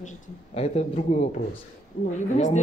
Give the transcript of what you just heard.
А это другой вопрос. Ну, Я вам